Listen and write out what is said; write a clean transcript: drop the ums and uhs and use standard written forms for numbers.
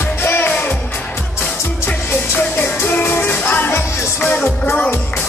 Yeah. Trick it, trick it, I met this little girl.